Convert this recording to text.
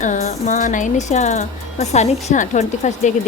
మా నైనిష, మా సనీక్ష 21st డేకి.